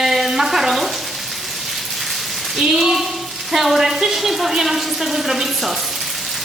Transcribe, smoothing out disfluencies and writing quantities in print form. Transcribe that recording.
Makaronu. I teoretycznie powinienem się z tego zrobić sos.